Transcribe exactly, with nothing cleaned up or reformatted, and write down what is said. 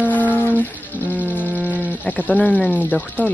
εκατόν ενενήντα οκτώ.